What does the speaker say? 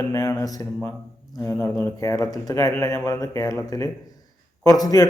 തന്നെയാണ് സിനിമ നടന്നുകൊണ്ട്. കേരളത്തിലത്തെ കാര്യമല്ല ഞാൻ പറയുന്നത്, കേരളത്തിൽ കുറച്ച് തിയേറ്റർ.